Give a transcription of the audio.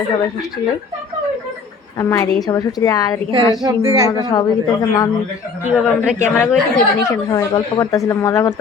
সবাই ষষ্ঠী লই। আর মা এদিকে সবাই ষষ্ঠী দিয়ে, আর এদিকে হাসি মজা সবই দিতেছে। মামি কিভাবে আমরা ক্যামেরা করে দিতেছে, এটা নিয়ে সবাই গল্প করতেছিল, মজা করতেছিল।